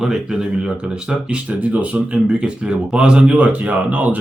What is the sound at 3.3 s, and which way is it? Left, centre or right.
Speech, right.